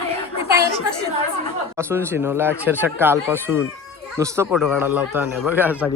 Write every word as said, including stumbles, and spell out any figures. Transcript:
ती तयारी कशी? पासून शिनवला अक्षरशः कालपासून नुसतं फोटो काढायला लावता नाही बघा. सगळे.